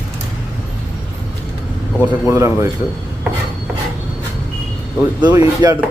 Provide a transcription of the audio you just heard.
കുറച്ച് കൂടുതലാണ് റേറ്റ്. ഇത് ഈ അടുത്ത്.